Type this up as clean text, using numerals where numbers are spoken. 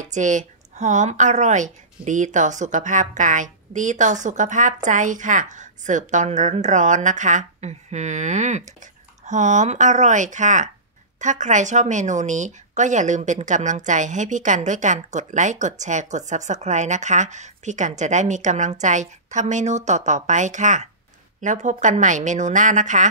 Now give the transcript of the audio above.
เจ หอมอร่อย ดีต่อสุขภาพกาย ดีต่อสุขภาพใจค่ะ เสิร์ฟตอนร้อนๆนะคะ หอมอร่อยค่ะ ถ้าใครชอบเมนูนี้ก็อย่าลืมเป็นกำลังใจให้พี่กันด้วยการกดไลค์ กดแชร์ กด Subscribe นะคะ พี่กันจะได้มีกำลังใจทำเมนูต่อๆไปค่ะ แล้วพบกันใหม่เมนูหน้านะคะ